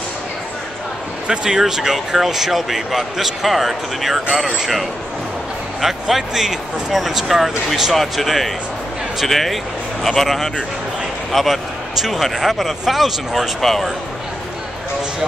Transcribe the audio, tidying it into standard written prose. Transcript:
50 years ago, Carroll Shelby brought this car to the New York Auto Show. Not quite the performance car that we saw today. Today, how about 100? How about 200? How about 1,000 horsepower?